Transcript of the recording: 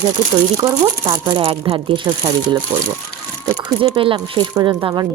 তৈরি করব, তারপরে এক ধার দিয়ে সব শাড়িগুলো পরবো। তো খুঁজে পেলাম শেষ পর্যন্ত আমার।